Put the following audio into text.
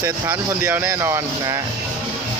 เสร็จพันคนเดียวแน่นอนนะ